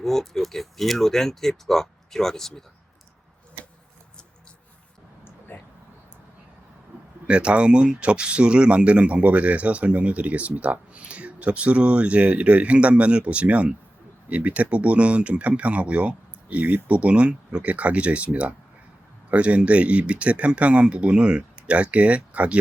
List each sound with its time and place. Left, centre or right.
0.0 s speech: centre
5.5 s a sound: left
7.3 s speech: right